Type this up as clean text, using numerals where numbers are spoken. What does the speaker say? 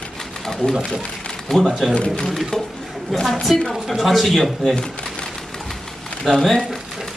아, 거울 맞죠? 거울 맞죠, 여러분? 좌측. 좌측이요. 네. 그 다음에.